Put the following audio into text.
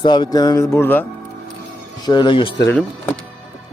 Sabitlememiz burada. Şöyle gösterelim.